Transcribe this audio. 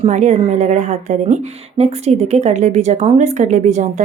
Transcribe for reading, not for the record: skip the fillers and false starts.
ಮಾಡಿ ಅದ್ರ ಮೇಲೆಗಡೆ ಹಾಕ್ತಾಯಿದ್ದೀನಿ. ನೆಕ್ಸ್ಟ್ ಇದಕ್ಕೆ ಕಡಲೆ ಬೀಜ, ಕಾಂಗ್ರೆಸ್ ಕಡಲೆ ಬೀಜ ಅಂತ.